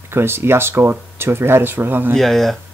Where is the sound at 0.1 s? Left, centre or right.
Right.